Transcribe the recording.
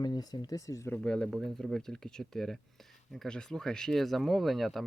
Мені 7 тисяч зробили, бо він зробив тільки 4. Він каже: "Слухай, ще є замовлення, там.